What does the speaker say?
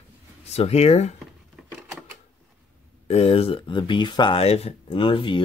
So here is the B5 in review.